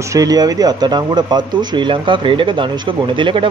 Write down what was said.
ඔස්ට්‍රේලියාවේදී අත්අඩංගුවට පත් වූ ශ්‍රී ලංකා ක්‍රීඩක ධනුෂ්ක ගුණතිලකට.